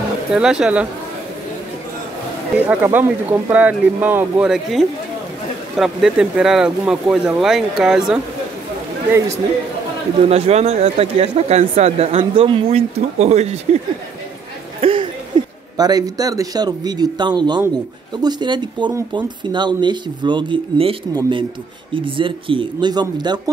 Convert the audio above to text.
Relaxa lá. E acabamos de comprar limão agora aqui para poder temperar alguma coisa lá em casa. E é isso, né? E Dona Joana já está aqui, já está cansada, andou muito hoje. Para evitar deixar o vídeo tão longo, eu gostaria de pôr um ponto final neste vlog neste momento e dizer que nós vamos dar